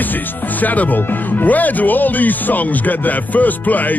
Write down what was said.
This is terrible. Where do all these songs get their first play?